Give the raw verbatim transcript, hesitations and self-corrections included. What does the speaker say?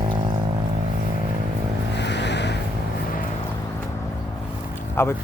เอาไป